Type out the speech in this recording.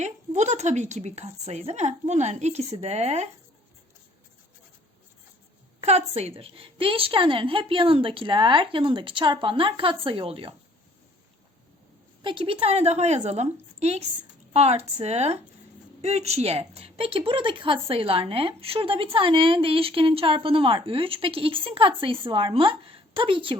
Bu da tabii ki bir katsayı, değil mi? Bunların ikisi de katsayıdır. Değişkenlerin hep yanındakiler, yanındaki çarpanlar katsayı oluyor. Peki bir tane daha yazalım. X artı 3y. Peki buradaki katsayılar ne? Şurada bir tane değişkenin çarpanı var 3. Peki x'in katsayısı var mı? Tabii ki.